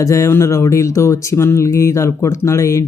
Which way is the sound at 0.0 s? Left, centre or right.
Left.